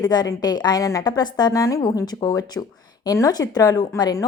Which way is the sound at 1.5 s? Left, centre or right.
Left.